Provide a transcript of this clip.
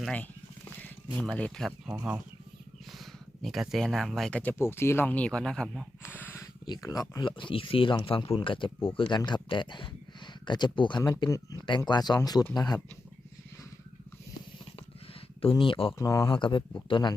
ใน นี่เมล็ดครับของเรา นี่กระแสน้ำไว้ก็จะปลูกซีร่องนี้ก่อนนะครับเนาะ อีกร่องอีกซีร่องฟังพุ่นก็จะปลูกคือกันครับ แต่ ก็จะปลูกให้มันเป็นแตงกวาสองสุดนะครับ ตัวนี้ออกหนอเขาก็ไปปลูกตัวนั้น